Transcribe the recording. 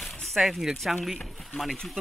Xe thì được trang bị màn hình trung tâm.